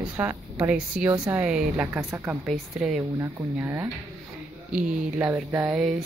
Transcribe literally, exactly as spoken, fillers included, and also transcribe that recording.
Esa preciosa de la casa campestre de una cuñada, y la verdad es.